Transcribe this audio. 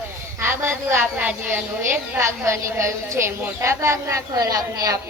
આ બધું આપણા જીવનનો એક ભાગ બની ગયું છે. મોટાભાગના ખોરાકને આપણે.